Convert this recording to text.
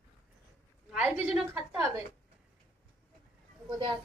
ভাইয়ের পিছনে খাটতে হবে। কোথায়?